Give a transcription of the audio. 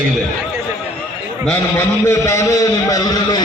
ಇದೆ. ನಾನು ಮೊನ್ನೆ ತಾನೇ ನಿಮ್ಮೆಲ್ಲರಲ್ಲೂ.